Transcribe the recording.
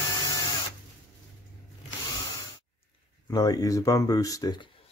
And I like to use a bamboo stick.